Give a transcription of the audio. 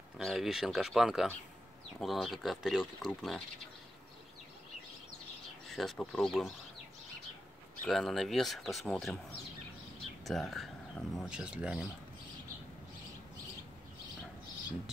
Вишенка шпанка. Вот она какая в тарелке крупная. Сейчас попробуем. Какая она на вес, посмотрим. Так, а ну сейчас глянем.